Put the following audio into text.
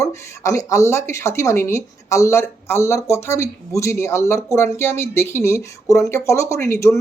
আমি আল্লাহকে সাথী মানিনি, আল্লাহর কথা আমি বুঝিনি, আল্লাহর কোরআনকে আমি দেখিনি, কোরআনকে ফলো করিনি জন্য।